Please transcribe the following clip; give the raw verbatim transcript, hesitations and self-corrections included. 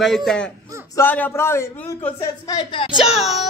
Smejte! Sanja pravi, veliko se smejte! Čau!